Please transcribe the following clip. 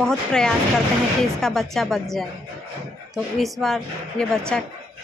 बहुत प्रयास करते हैं कि इसका बच्चा बच जाए। तो इस बार ये बच्चा।